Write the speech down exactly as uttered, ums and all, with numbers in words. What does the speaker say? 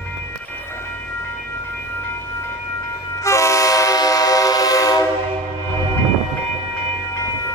(no speech)